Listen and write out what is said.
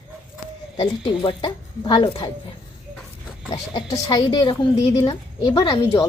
তাহলে টিউবারটা ভালো থাকবে। ব্যাস, একটা সাইডে এরকম দিয়ে দিলাম। এবার আমি জল।